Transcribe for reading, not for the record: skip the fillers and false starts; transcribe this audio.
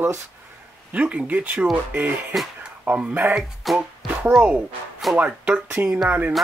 You can get you a MacBook Pro for like $13.99.